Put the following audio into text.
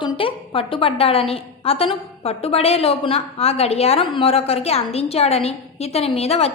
ఉంటే పట్టుబడ్డాడని, అతను పట్టుబడేలోపున ఆ గడియారం మరొకరికి అందించాడని ఇతని మీద.